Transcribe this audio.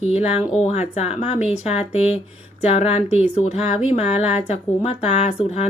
Khīlaṃ ohaccamanejā, te caranti suddhā vimalā, cakkhumatā sudantā